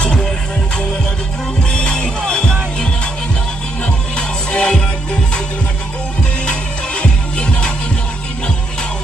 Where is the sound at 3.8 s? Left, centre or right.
Centre.